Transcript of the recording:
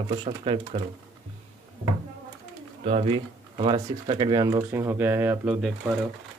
को सब्सक्राइब करो। तो अभी हमारा 6 पैकेट भी अनबॉक्सिंग हो गया है, आप लोग देख पा रहे हो।